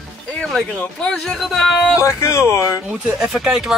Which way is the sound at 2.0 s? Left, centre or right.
Left.